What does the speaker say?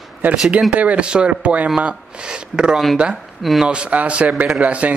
El siguiente verso del poema Ronda nos hace ver la